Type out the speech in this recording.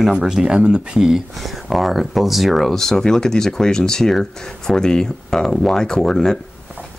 Numbers, the m and the p, are both zeros. So if you look at these equations here for the y coordinate,